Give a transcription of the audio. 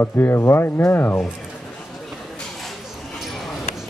There right now.